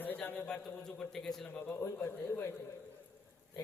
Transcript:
ওই যে আমি বাড়িতে উজু করতে গেছিলাম বাবা, ওই বাড়িতে, ওই বাড়িতে।